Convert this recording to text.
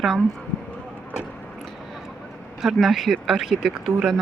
Храм. Гарна архітектура.